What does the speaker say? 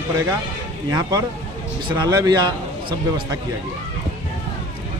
पड़ेगा। यहाँ पर विश्रालय भी या सब व्यवस्था किया गया।